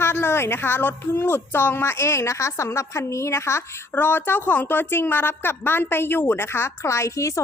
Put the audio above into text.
าติเลยนะคะ รถเพิ่งหลุดจองมาเองนะคะสำหรับคันนี้นะคะ รอเจ้าของตัวจริงมารับกลับบ้านไปอยู่นะคะ ใครที่ส